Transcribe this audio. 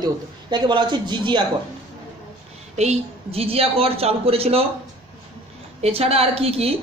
হতো। এটাকে বলা হচ্ছে জিজিয়া কর। এই জিজিয়া কর চালু করেছিল। এছাড়া আর কি কি?